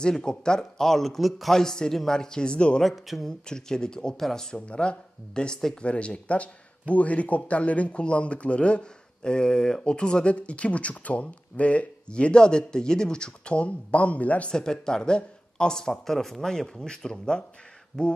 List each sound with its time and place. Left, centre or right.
0.2 s speech: centre
4.6 s speech: left
14.5 s speech: centre